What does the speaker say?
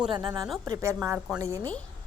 ಮೂರನ್ನು ನಾನು ಪ್ರಿಪೇರ್ ಮಾಡ್ಕೊಂಡಿದ್ದೀನಿ.